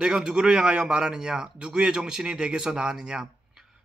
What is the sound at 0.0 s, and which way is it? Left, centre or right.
Speech, centre.